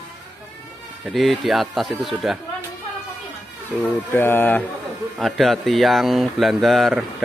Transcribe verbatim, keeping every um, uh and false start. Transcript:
Jadi di atas itu sudah sudah ada tiang belandar.